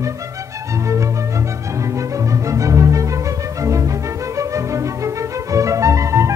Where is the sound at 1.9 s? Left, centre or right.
Right.